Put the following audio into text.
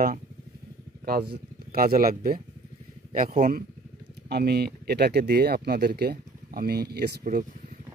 কাজে লাগবে। এখন আমি এটাকে দিয়ে আপনাদেরকে আমি স্প্রে।